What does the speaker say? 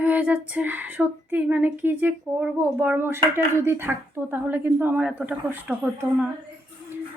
হয়ে যাচ্ছে সত্যি, মানে কি যে করব। বরমশাইটা যদি থাকতো তাহলে কিন্তু আমার এতটা কষ্ট হতো না।